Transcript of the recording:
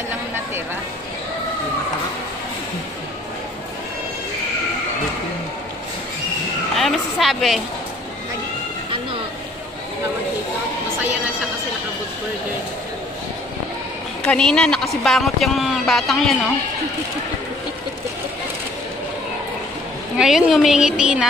Lang natira. Masarap. Ano masasabi? Ano, tawag dito? Masaya na siya kasi naka-burger na siya. Kanina nakasibangot yung batang yan, oh. Ngayon ngumingiti na.